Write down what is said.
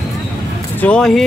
Chu hi.